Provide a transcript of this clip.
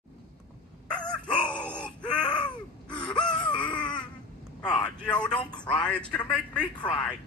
Aw, Joe, don't cry. It's gonna make me cry.